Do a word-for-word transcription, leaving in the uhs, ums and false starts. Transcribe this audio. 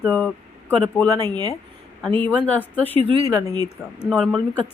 करपवला नाही आहे आणि इवन जास्त शिजूही दिला नाही आहे इतका. नॉर्मल मी कच्चा.